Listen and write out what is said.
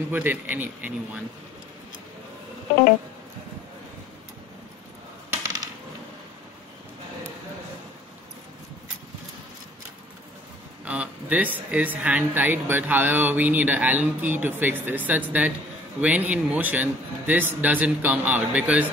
Put in anyone. This is hand tight, but however we need an Allen key to fix this such that when in motion this doesn't come out, because